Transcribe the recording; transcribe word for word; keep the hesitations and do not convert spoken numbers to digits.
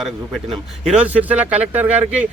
చూపెట్టినాం. ఈరోజు సిరిసిల్ల కలెక్టర్ గారికి.